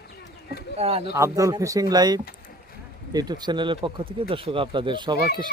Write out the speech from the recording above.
Abdul fishing live YouTube চ্যানেলের পক্ষ থেকে দর্শক আপনাদের সবাইকে।